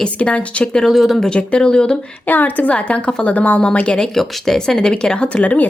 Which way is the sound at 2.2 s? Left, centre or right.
Left.